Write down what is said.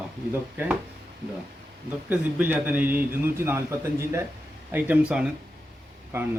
ഇതൊക്കെ സിബില്ലാത്ത 245-ന്റെ ഐറ്റംസാണ് കാണുന്നത്.